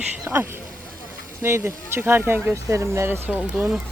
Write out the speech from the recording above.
Ay. Neydi? Çıkarken gösteririm neresi olduğunu.